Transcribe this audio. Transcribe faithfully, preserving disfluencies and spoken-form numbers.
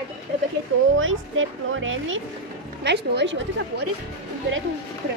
Eu peguei dois de Lorene, mais dois de outros sabores. Um preto.